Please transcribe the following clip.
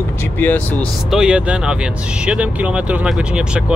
GPS-u 101, a więc 7 km na godzinę.